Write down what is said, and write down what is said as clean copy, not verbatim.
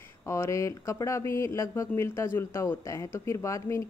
और कपड़ा भी लगभग मिलता जुलता होता है। तो फिर बाद में।